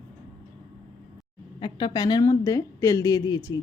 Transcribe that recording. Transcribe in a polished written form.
একটা প্যানের মধ্যে তেল দিয়ে দিয়েছি।